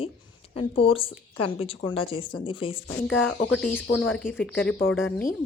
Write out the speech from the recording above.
And pores కనిపించకుండా చేస్తుంది face పై. ఇంకా 1 టీ స్పూన్ వరకు ఫిట్కరీ పౌడర్ని.